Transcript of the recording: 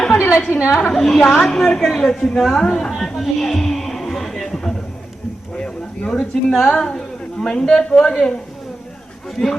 ಮಾಡ್ಕೊಂಡಿಲ್ಲ ಚಿನ್ನ. ಯಾಕೆ ಮಾಡ್ಕೊಂಡಿಲ್ಲ ಚಿನ್ನ? ನೋಡು ಚಿನ್ನ, ಮಂಡ್ಯಕ್ಕೆ ಹೋಗಿ.